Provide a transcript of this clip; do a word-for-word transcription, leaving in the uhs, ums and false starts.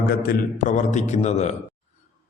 മാർഗത്തിൽ പ്രവർത്തിക്കുന്നത്.